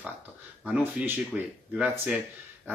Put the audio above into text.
Fatto. Ma non finisce qui, grazie.